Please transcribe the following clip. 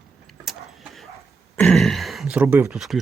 Зробив тут.